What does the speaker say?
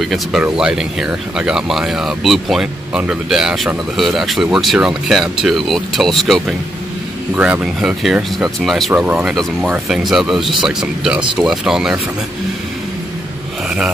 We get some better lighting here. I got my Bluepoint under the dash, under the hood. Actually works here on the cab too. A little telescoping grabbing hook here. It's got some nice rubber on it. Doesn't mar things up. There was just like some dust left on there from it. But